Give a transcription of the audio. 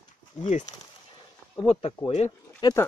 Есть вот такое. Это